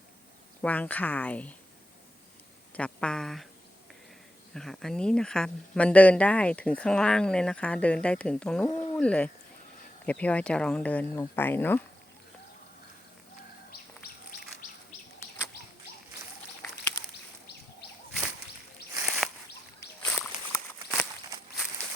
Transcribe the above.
วางข่าย จับปลา นะคะ อันนี้นะคะมันเดินได้ถึงข้างล่างเลยนะคะ เดินได้ถึงตรงนู้นเลย เดี๋ยวพี่อ้อยจะลองเดินลงไปเนาะ